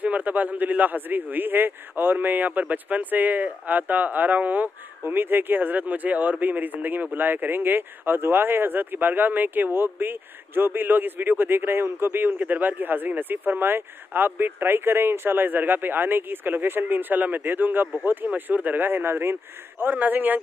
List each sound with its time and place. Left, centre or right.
0.0 s a man's voice: right
5.0 s a man's voice: right